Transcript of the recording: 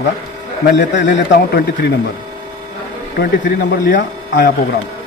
मैं ले लेता हूँ 23 नंबर, 23 नंबर लिया, आया प्रोग्राम।